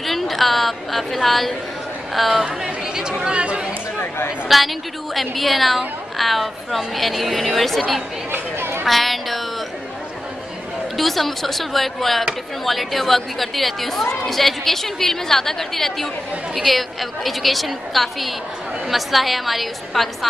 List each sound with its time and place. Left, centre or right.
0.0 s a woman's voice: centre
2.4 s speech: centre
4.5 s a woman's voice: centre
8.3 s chatter: right
8.8 s a woman's voice: centre
11.0 s a woman's voice: centre